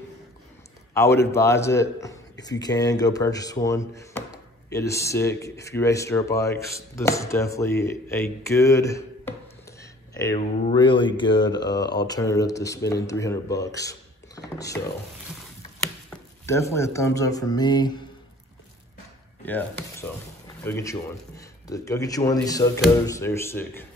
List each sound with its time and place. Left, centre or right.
0.9 s a man's voice: centre
9.8 s a sound: centre
10.6 s speech: centre
16.1 s speech: centre
19.4 s speech: centre